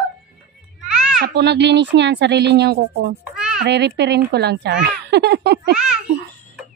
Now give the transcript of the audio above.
Siya po naglinis niyan, sarili niyang kuko. Re-repairin ko lang, char.